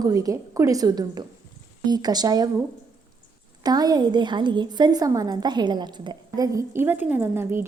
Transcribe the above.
ಮಗುವಿಗೆ ಕುಡಿಸುವುದುಂಟು. ಈ ಕಷಾಯವು ತಾಯ ಎದೆ ಹಾಲಿಗೆ ಸರಿಸಮಾನ ಅಂತ ಹೇಳಲಾಗ್ತದೆ. ಹಾಗಾಗಿ ಇವತ್ತಿನ ನನ್ನ ವಿಡಿಯೋ.